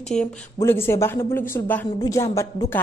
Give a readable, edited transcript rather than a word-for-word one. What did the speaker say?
Bu la gisee baax na, bu la gisul baax na, du jàmbat, du.